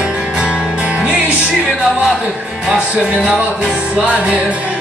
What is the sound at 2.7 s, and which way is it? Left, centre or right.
Music, right.